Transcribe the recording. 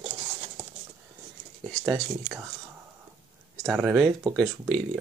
Esta es mi caja. Está al revés porque es un vídeo.